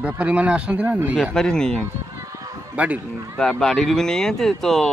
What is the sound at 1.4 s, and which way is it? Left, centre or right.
Speech, centre.